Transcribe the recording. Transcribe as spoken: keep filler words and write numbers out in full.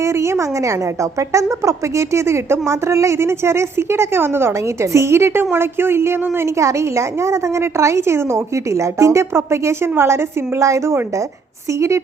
ഏറിയും അങ്ങനെയാണ് കേട്ടോ, പെട്ടെന്ന് പ്രൊപ്പഗേറ്റ് ചെയ്ത് കിട്ടും. മാത്രമല്ല ഇതിന് ചെറിയ സീഡൊക്കെ വന്ന് തുടങ്ങിയിട്ടുണ്ട്. സീഡിട്ട് മുളയ്ക്കോ ഇല്ലയെന്നൊന്നും എനിക്കറിയില്ല, ഞാനതങ്ങനെ ട്രൈ ചെയ്ത് നോക്കിയിട്ടില്ല കേട്ടോ. ഇതിന്റെ പ്രൊപ്പഗേഷൻ വളരെ സിമ്പിൾ ആയതുകൊണ്ട് സീഡ്.